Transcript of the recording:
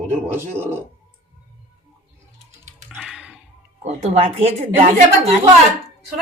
বছর বয়স হয়ে গেল। কত ভাত খেয়েছে। এবার তুই বল।